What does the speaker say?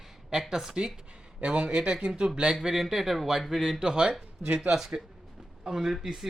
একটা স্টিক। এবং এটা কিন্তু ব্ল্যাক ভেরিয়েন্টে, এটা হোয়াইট ভেরিয়েন্টও হয়। যেহেতু আজকে আমাদের পিসি।